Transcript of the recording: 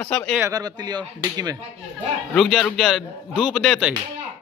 सब ए अगरबत्ती लियो डिक्की में। रुक जा रुक जा, धूप देते ही।